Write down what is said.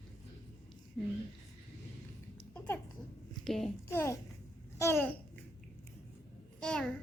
এটা কি? K. K L M.